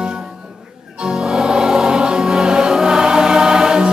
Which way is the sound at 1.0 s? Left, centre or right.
Centre.